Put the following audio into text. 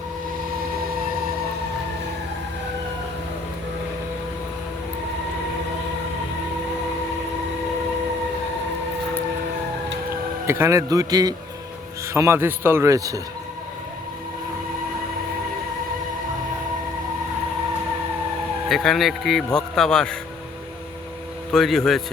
এখানে দুইটি সমাধিস্থল রয়েছে। এখানে একটি ভক্তাবাস তৈরি হয়েছে।